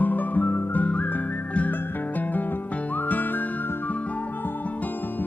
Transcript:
(no speech)